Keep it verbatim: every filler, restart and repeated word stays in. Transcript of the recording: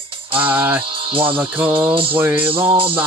I wanna come play all night.